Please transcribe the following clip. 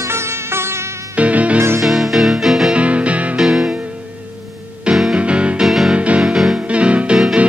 (no speech)